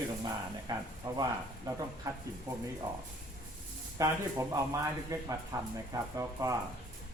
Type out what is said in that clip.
ลงมานะครับ เพราะว่าเราต้องคัดสิ่งพวกนี้ออก การที่ผมเอาไม้เล็กๆมาทำนะครับ แล้วก็